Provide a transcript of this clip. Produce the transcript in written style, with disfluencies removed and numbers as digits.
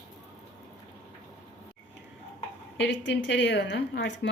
Erittiğim tereyağını artık